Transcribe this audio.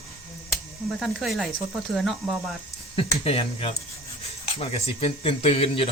บ่ทันเคยไลฟ์สดพอเทื่อเนาะ บ่าวบาท แม่นครับ มันก็สิเป็นตื่นๆ อยู่ดอก